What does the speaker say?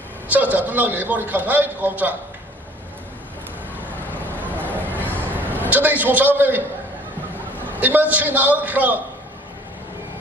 Cha cha atanoh liata vaw reih kha ngaita kaw cha. Cha dei chhao châ vei. Eima chhihna o hra.